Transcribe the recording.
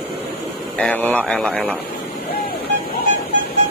Elok, elok, elok.